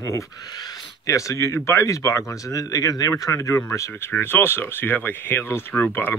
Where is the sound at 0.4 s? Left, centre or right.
Left.